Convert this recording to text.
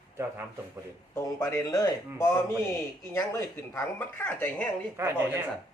เจ้าถามตรงประเด็น ตรงประเด็นเลยบ่มีอีหยังเลยขึ้นถังมันค่าใจแห้งนี่ ค่าใจแห้ง จังซั่น